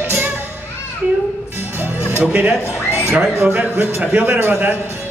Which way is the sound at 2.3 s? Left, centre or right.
Right.